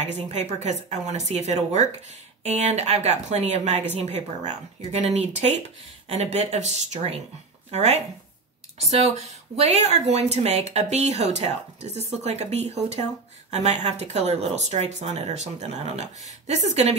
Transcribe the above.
Magazine paper because I want to see if it'll work. And I've got plenty of magazine paper around. You're going to need tape and a bit of string. All right. So we are going to make a bee hotel. Does this look like a bee hotel? I might have to color little stripes on it or something. I don't know. This is going to be